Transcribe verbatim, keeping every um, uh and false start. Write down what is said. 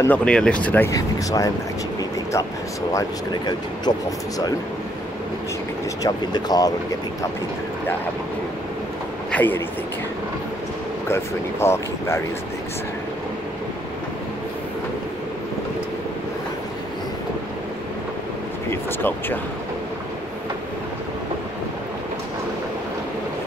I'm not gonna get a lift today because I am actually being picked up, so I'm just gonna go to drop-off zone, which you can just jump in the car and get picked up in without having to pay anything or go through any parking barriers and things. It's a beautiful sculpture.